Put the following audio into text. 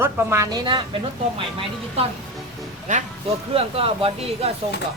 รถประมาณนี้นะ เป็นรถตัวใหม่ไมล์ดิจิตอล นะ ตัวเครื่องก็ body ก็ทรงกับ